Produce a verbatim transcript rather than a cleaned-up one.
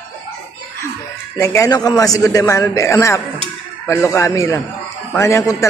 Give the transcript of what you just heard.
Nagano ka masigod de mano de anak. Palo kami lang. Makanya kung.